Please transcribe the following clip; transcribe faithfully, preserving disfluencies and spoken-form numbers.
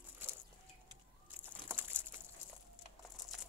(no speech)